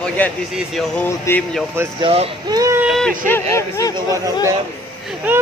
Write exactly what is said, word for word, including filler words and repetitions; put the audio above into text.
Forget this is your whole team, your first job. Appreciate every single one of them.